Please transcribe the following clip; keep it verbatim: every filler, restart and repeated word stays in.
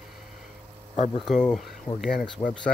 Arbico Organics website.